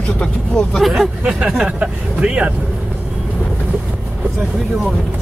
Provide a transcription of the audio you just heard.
Что так тепло-то? Приятно. Кстати, видео можно.